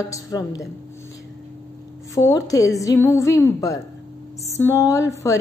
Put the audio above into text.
From them. Fourth is removing burr. Small furry.